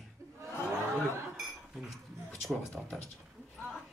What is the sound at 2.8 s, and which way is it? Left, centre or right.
Speech, right.